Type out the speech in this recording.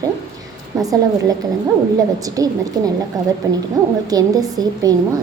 மசாலா உருளைக்கிழங்க உள்ளே வச்சுட்டு இது மாதிரிக்கு நல்லா கவர் பண்ணிவிடுங்க. உங்களுக்கு எந்த ஷேப் வேணுமோ.